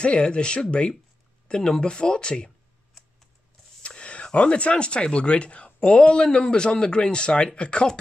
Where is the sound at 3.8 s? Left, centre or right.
Left.